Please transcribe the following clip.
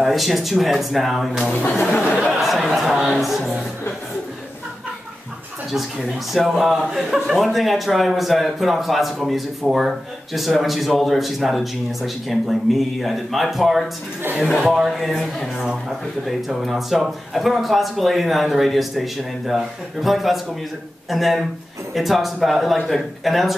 She has two heads now, you know, at the same time. So. Just kidding. So one thing I tried was I put on classical music for her, just so that when she's older, if she's not a genius, like she can't blame me. I did my part in the bargain, you know, I put the Beethoven on. So I put on Classical 89, the radio station, and we were playing classical music, and then it talks about, like the announcer